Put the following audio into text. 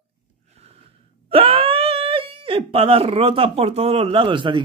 ¡Ay! Espadas rotas por todos los lados. Está